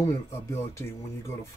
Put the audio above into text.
Ability when you go to